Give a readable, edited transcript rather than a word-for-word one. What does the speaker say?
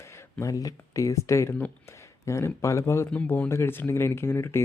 നല്ല ടേസ്റ്റായിരുന്നു. ഞാൻ പല ഭാഗത്തുനിന്നും ബോണ്ട കഴിച്ചിട്ടുണ്ടെങ്കിൽ എനിക്കിങ്ങനെ ഒരു ടേസ്റ്റ്.